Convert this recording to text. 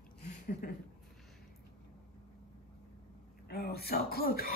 Oh, so close.